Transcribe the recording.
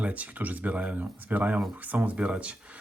Ale ci, którzy zbierają lub chcą zbierać